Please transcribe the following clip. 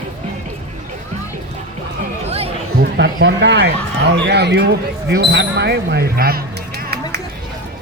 ถูกตัดบอลได้ เอาแล้วนิวนิวทันไหมไม่ทัน